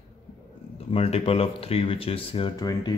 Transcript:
The multiple of 3, which is here 20.